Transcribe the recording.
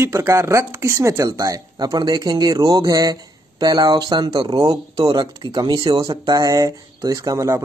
इसी प्रकार रक्त किस में चलता है, अपन देखेंगे रोग है पहला ऑप्शन, तो रोग तो रक्त की कमी से हो सकता है, तो इसका मतलब।